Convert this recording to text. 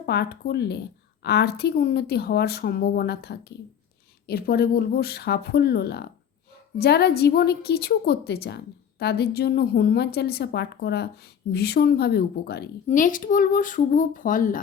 পাঠ করলে আর্থিক উন্নতি হওয়ার সম্ভাবনা থাকে। এরপরে বলবো সাফল্য লাভ। যারা জীবনে কিছু করতে চান তাদের জন্য হনুমান চালিসা পাঠ করা ভীষণভাবে উপকারী। নেক্সট বলবো শুভ ফল লাভ।